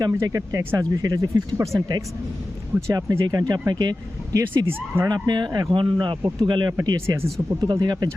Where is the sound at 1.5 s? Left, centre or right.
Right.